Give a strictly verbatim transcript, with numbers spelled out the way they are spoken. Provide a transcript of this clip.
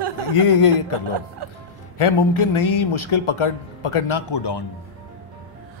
ये ये ये कर लो। है मुमकिन नहीं मुश्किल पकड़ पकड़ना को डॉन।